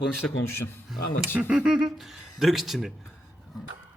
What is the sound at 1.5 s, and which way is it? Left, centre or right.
Speech, centre.